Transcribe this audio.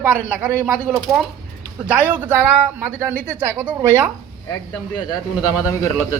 পারেন না, কারণ এই মাদিগুলো কম। তো যাই হোক, যারা মাদিটা নিতে চায়, কত ভাইয়া? একদম 2000, কোনো দামাদামি করে লজ্জা।